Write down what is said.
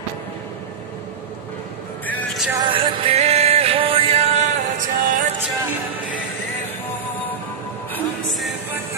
दिल चाहते हो या जा चाहते हो हमसे।